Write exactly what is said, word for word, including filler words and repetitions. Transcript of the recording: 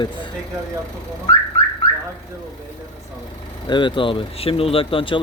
Yine tekrar yaptık onu. Daha güzel oldu. Ellerine sağlık. Evet abi. Şimdi uzaktan çalış.